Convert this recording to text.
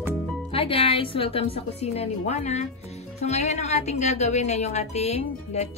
Hi guys! Welcome sa kusina ni Juana. So ngayon ang ating gagawin ay yung ating leche.